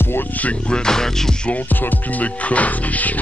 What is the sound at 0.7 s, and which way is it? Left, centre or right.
Speech, centre.